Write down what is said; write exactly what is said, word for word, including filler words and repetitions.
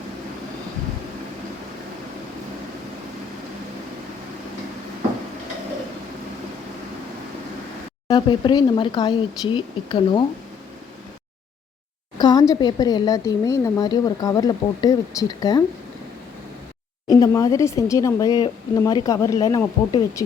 எல்லா பேப்பரையும் இந்த மாதிரி காய வச்சு வைக்கணும். காஞ்ச பேப்பர் எல்லாத்தையுமே இந்த மாதிரி ஒரு கவரில் போட்டு வச்சுருக்கேன். இந்த மாதிரி செஞ்சு நம்ம இந்த மாதிரி கவரில் நம்ம போட்டு வச்சு.